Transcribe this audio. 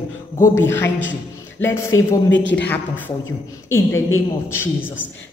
go behind you. Let favor make it happen for you in the name of Jesus.